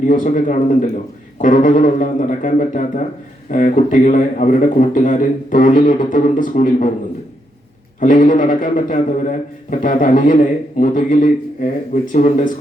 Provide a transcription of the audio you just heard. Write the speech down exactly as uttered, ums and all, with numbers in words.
വീഡിയോസൊക്കെ കാണുന്നുണ്ടല്ലോ. കുറവുകളുള്ള, നടക്കാൻ പറ്റാത്ത ആ, കുട്ടികളെ അവരുടെ കൂട്ടുകാർ തോളിലെടുത്തുകൊണ്ട് സ്കൂളിൽ പോകുന്നുണ്ട്. അല്ലെങ്കിൽ നടക്കാൻ പറ്റാത്തവരെ, പറ്റാത്ത അനിയനെ മുതുകിൽ വെച്ചുകൊണ്ട്.